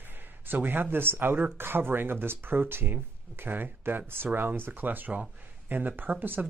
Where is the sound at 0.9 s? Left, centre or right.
Right.